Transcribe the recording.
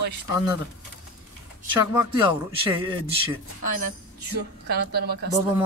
İşte. Anladım. Çakmaklı yavru dişi. Aynen. Şu kanatları makaslı. Babam.